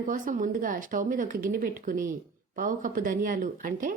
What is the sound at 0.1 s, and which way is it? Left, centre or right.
Speech, right.